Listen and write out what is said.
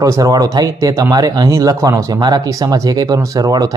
સરવાળો થાય તે તમારે અહીં લખવાનો છે. મારા કિસ્સામાં જે કંઈ પણ સરવાળો થાય.